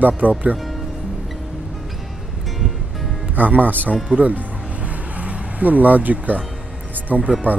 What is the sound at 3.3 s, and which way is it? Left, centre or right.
Speech, right.